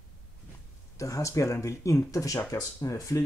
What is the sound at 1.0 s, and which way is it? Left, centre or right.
Speech, left.